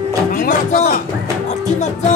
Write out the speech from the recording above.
Arti matcha, arti matcha.